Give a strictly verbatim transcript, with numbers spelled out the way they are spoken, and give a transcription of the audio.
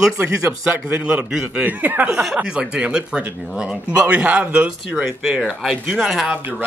Looks like he's upset because they didn't let him do the thing. He's like, damn, they printed me wrong. But we have those two right there. I do not have the rest.